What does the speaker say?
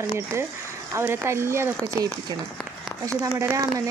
പറഞ്ഞിട്ട് അവരെ തല്ലി അതൊക്കെ ചെയ്യിപ്പിക്കണം. പക്ഷെ നമ്മുടെ രാമനെ.